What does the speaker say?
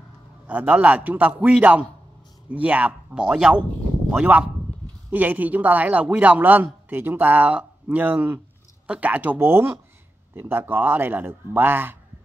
Đó là chúng ta quy đồng và bỏ dấu âm. Như vậy thì chúng ta thấy là quy đồng lên thì chúng ta nhân tất cả cho 4 thì chúng ta có ở đây là được 3.